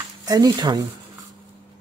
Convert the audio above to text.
Anytime.